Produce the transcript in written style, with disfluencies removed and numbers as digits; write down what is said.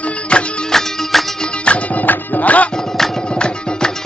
Yala.